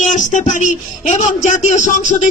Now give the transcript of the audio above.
আসতে পারি এবং জাতীয় সংসদে।